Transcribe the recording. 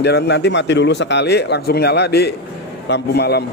Dia nanti mati dulu sekali, langsung nyala di lampu malam.